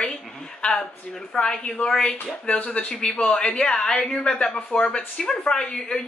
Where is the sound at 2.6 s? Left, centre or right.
Left.